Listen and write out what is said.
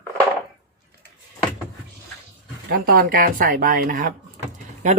ขั้นตอนการใส่ใบนะครับ